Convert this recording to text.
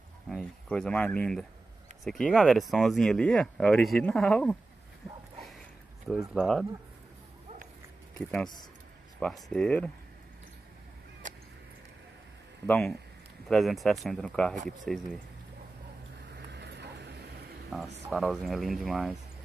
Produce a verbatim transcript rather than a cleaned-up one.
Aí, coisa mais linda. Isso aqui, galera, esse somzinho ali, ó, é original. Os dois lados. Aqui tem os, os parceiros. Vou dar um trezentos e sessenta no carro aqui pra vocês verem. Nossa, farolzinho é lindo demais.